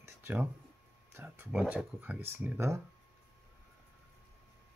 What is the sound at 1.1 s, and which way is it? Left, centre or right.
Speech, right.